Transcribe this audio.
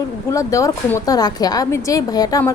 গুলো দেওয়ার ক্ষমতা রাখে। আমি যে ভাইয়াটা আমার।